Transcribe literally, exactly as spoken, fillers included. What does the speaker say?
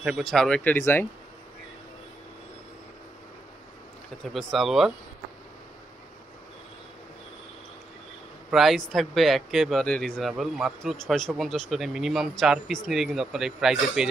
থাকবে হচ্ছে আরও একটা ডিজাইন, এটা থাকবে সালোয়ার। প্রাইস থাকবে একেবারে রিজনেবল, মাত্র ছয়শো পঞ্চাশ করে। মিনিমাম চার পিস নিলে কিন্তু আপনারা এই প্রাইসে পেয়ে।